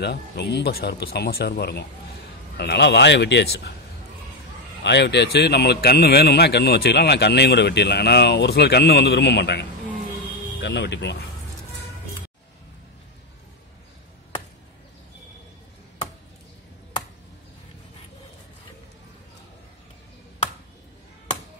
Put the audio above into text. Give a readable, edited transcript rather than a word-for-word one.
ரொம்ப ஷார்ப்பு, செம்ம ஷார்ப்பாக இருக்கும். அதனால் வாயை வெட்டியாச்சு. வாயை வெட்டியாச்சு. நம்மளுக்கு கண்ணு வேணும்னா கண்ணு வச்சுக்கலாம், நான் கண்ணையும் கூட வெட்டிடலாம். ஏன்னா ஒரு சிலர் கண்ணு வந்து விரும்ப மாட்டாங்க, கண்ணை வெட்டிப்படலாம்.